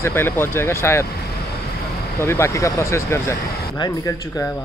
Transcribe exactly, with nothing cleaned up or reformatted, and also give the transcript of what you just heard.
से पहले पहुंच जाएगा शायद। तो अभी बाकी का प्रोसेस घर जाके। भाई निकल चुका है।